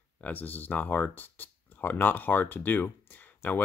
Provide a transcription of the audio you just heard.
as this is not hard to do. Now,